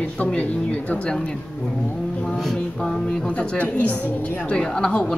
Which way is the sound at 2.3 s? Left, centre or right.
Centre.